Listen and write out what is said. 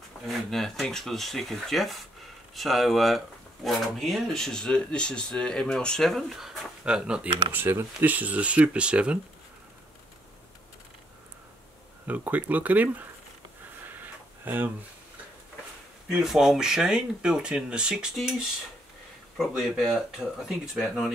And thanks for the sticker, Jeff. So while I'm here, this is the ML7, not the ML7. This is the Super 7. Have a quick look at him. Beautiful old machine, built in the 60s. Probably about, I think it's about